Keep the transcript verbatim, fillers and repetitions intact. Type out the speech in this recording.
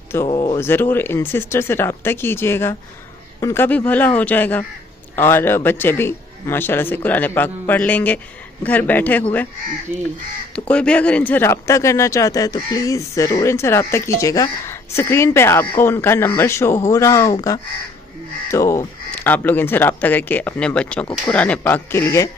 तो ज़रूर इन सिस्टर से राब्ता कीजिएगा, उनका भी भला हो जाएगा और बच्चे भी माशाल्लाह से कुरान पाक पढ़ लेंगे घर बैठे हुए। जी। तो कोई भी अगर इनसे राब्ता करना चाहता है तो प्लीज़ ज़रूर इनसे राब्ता कीजिएगा। स्क्रीन पे आपको उनका नंबर शो हो रहा होगा, तो आप लोग इनसे राब्ता करके अपने बच्चों को कुरान पाक के लिए।